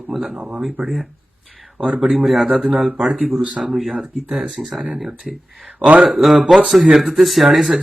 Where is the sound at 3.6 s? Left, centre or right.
Centre.